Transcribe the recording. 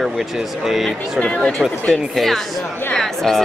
Which is a sort of ultra thin case.